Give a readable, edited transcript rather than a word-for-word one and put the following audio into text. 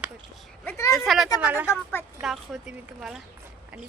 तर चला, तुम्हाला दाखवते मी तुम्हाला आणि.